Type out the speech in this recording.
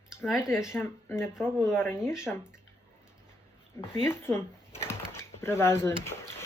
Знаєте, я ще не пробувала раніше. Піцу привезли.